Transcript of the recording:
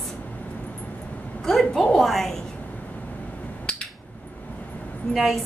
Good boy. Nice.